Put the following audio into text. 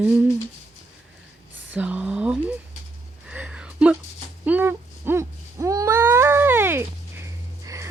1 2ไม่